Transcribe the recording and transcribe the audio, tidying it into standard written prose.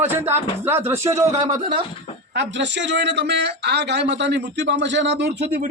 છે. આપ આ દ્રશ્ય જો ગાય માતાના, આપ દ્રશ્ય જોઈને તમે આ ગાય માતાની મૃત્યુ પામે છે અને આ દૂર સુધી.